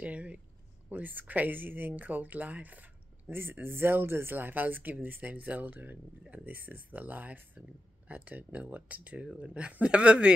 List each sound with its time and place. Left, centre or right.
0.0 s speech: right
3.6 s speech: right